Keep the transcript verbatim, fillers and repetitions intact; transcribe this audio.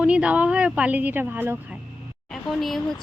উনি দেওয়া হয়, ও পার্লেজিটা ভালো খায়। এখন ইয়ে হচ্ছে।